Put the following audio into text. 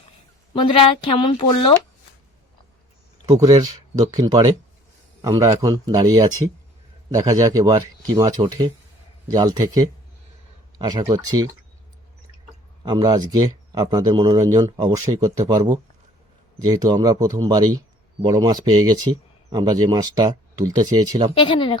বন্ধুরা, কেমন পড়লো? পুকুরের দক্ষিণ পাড়ে আমরা এখন দাঁড়িয়ে আছি। দেখা যাক এবার কি মাছ ওঠে জাল থেকে। আশা করছি আমরা আজকে আপনাদের মনোরঞ্জন অবশ্যই করতে পারবো। যেহেতু আমরা প্রথমবারই বড় মাছ পেয়ে গেছি, আমরা যে মাছটা তুলতে চেয়েছিলাম। এখানে রাখো।